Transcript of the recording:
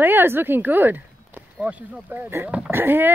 Leo's looking good. Oh, she's not bad now. Yeah.